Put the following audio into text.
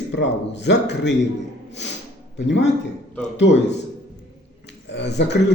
Справу закрили. Понимаете? Так. То есть закрили.